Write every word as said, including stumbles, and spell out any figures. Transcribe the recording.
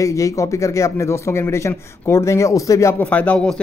यही कॉपी करके अपने दोस्तों के इन्विटेशन कोड देंगे, उससे भी आपको फ़ायदा होगा। उससे।